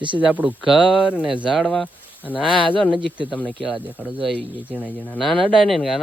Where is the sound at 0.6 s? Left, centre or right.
Centre.